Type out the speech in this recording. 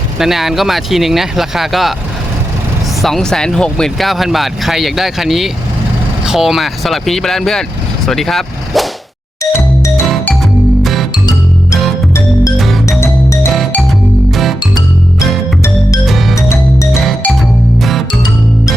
นานๆก็มาทีนึงนะ ราคาก็ 269,000 บาท ใครอยากได้คันนี้ โทรมาสำหรับคลิปนี้ไปแล้วเพื่อน สวัสดีครับ